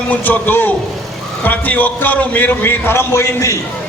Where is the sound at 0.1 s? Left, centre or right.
Left.